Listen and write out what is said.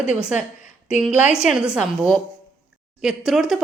ദിവസം തിങ്കളാഴ്ചയാണിത് സംഭവം. എത്രോടത്ത്.